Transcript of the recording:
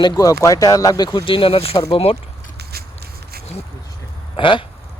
কয়টা লাগবে খুঁটি নানার সর্বমোট? হ্যাঁ।